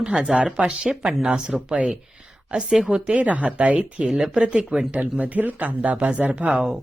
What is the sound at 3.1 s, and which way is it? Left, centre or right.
Speech, right.